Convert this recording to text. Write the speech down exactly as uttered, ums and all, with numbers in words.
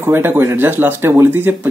খুব একটা question, just লাস্টে বলে দিই যে।